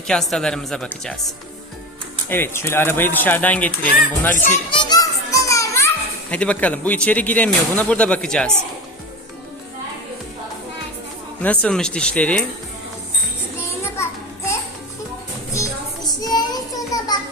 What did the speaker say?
Hastalarımıza bakacağız. Evet, şöyle arabayı dışarıdan getirelim. Bunlar içeri. Hastalar var. Hadi bakalım, bu içeri giremiyor. Buna burada bakacağız. Nasılmış dişleri? Dişlerine baktı. Dişlerine şuna.